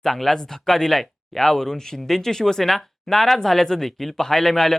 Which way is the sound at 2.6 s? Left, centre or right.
Centre.